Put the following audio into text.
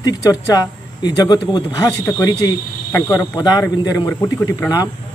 ଚର୍ଚ୍ଚା ଏ ଜଗତକୁ ଉଦ୍ଭାସିତ କରିଛି, ତାଙ୍କର ପଦାରବିନ୍ଦରେ ମୋର କୋଟି କୋଟି ପ୍ରଣାମ।